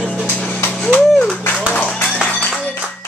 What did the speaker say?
Woo!